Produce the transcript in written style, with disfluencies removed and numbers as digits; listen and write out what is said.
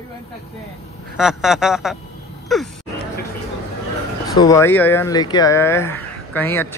सो भाई अयन लेके आया है कहीं अच्छे।